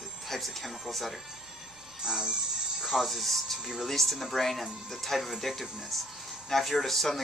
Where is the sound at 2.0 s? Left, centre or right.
Centre.